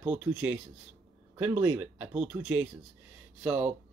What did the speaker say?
Pulled two chases. Couldn't believe it. I pulled two chases. So.